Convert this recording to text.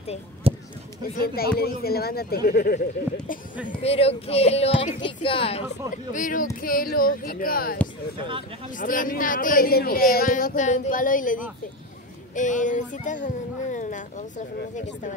Se sienta y le dice: "Levántate". Pero qué lógicas, pero qué lógicas. Siéntate, Le mira con un levántate. Palo y le dice: "¿Necesitas? No, no, no, no, vamos a la farmacia que estaba.